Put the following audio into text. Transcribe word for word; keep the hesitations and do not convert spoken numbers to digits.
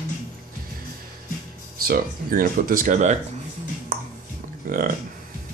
So you're gonna put this guy back like that.